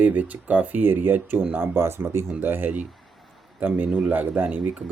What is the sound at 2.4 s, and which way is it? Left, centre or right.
Speech, right.